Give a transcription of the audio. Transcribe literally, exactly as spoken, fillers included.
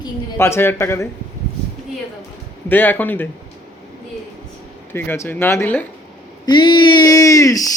পাঁচ হাজার টাকা দে। দিয়ে দেবো। দে, এখনই দে। দিয়ে দিচ্ছি। ঠিক আছে, না দিলে ইস।